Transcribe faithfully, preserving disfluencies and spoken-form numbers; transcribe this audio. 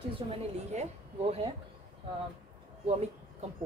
चीज़ जो मैंने ली है वो है वर्मी कंपोस्ट।